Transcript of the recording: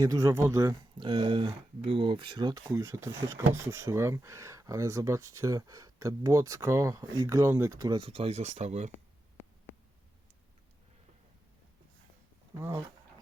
Niedużo wody było w środku, już je troszeczkę osuszyłem, ale zobaczcie te błocko i glony, które tutaj zostały. No,